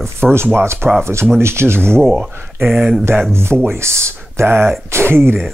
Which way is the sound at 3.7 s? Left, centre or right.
Right.